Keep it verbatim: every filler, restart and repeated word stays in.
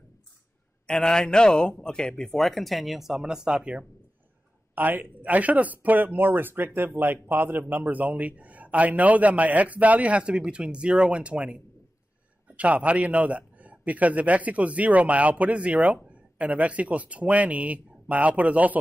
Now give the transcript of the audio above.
And I know, okay, before I continue, so I'm gonna stop here. I, I should have put it more restrictive, like positive numbers only. I know that my x value has to be between zero and twenty. Chop, how do you know that? Because if x equals zero, my output is zero. And if x equals twenty, my output is also